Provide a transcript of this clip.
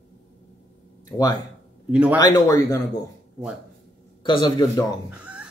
Why? You know what? I know where you're gonna go. What? Because of your dong.